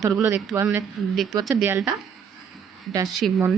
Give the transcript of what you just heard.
পাথরগুলো দেখতে পাচ্ছ দেয়ালটা, এটা শিব মন্দির।